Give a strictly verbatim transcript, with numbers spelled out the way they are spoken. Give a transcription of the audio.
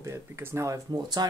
Bit because now I have more time.